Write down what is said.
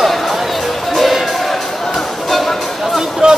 자, sweep 들어.